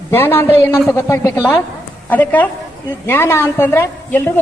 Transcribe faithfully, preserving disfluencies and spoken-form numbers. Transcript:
ಜ್ಞಾನ ಅಂದ್ರೆ ಏನಂತ ಗೊತ್ತಾಗ್ಬೇಕಲ್ಲ, ಅದಕ್ಕ ಇದು ಜ್ಞಾನ ಅಂತಂದ್ರ ಎಲ್ರಿಗೂ.